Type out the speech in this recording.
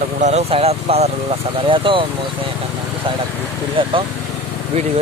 Guñçaró saidot bazar rasta dariya to, mo se ekkan saidot guri to video.